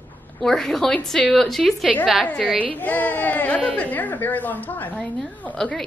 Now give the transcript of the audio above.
We're going to Cheesecake Factory. Yay! I haven't been there in a very long time. I know. Okay.